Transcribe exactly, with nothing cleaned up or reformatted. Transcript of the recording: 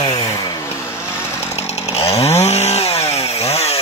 (no speech)